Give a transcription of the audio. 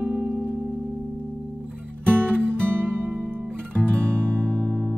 (no speech)